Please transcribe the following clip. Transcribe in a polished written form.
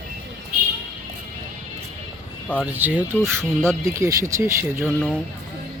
আর যেহেতু সন্ধ্যার দিকে এসেছি সেজন্য।